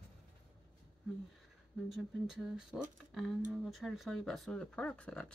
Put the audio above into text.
I'm gonna jump into this look and I will try to tell you about some of the products I got.